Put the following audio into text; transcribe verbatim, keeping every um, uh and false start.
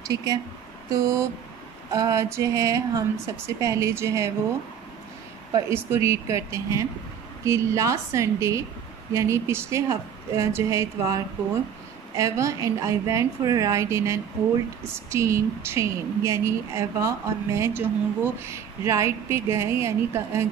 ठीक है, तो जो है हम सबसे पहले जो है वो पर इसको रीड करते हैं कि लास्ट संडे, यानी पिछले हफ्ते जो है इतवार को, Eva and I went for a ride in an old steam train, यानी एवा और मैं जो हूँ वो राइड पे गए, यानी।